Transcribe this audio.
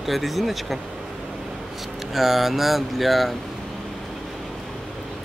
Такая резиночка, она для